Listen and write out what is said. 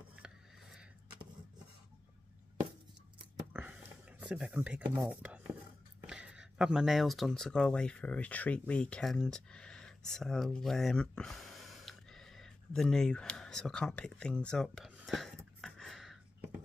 See if I can pick them up. I've had my nails done to go away for a retreat weekend, so they're new, so I can't pick things up.